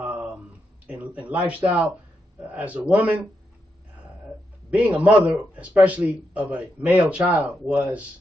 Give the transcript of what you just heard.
In lifestyle, as a woman, being a mother, especially of a male child, was